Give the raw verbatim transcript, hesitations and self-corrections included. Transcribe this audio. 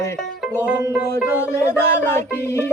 অঙ্গ জলে জ্বালা কি।